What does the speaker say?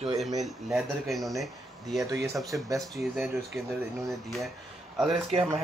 जो हमें लेदर का इन्होंने दिया है, तो ये सबसे बेस्ट चीज़ है जो इसके अंदर इन्होंने दिया है। अगर इसके हम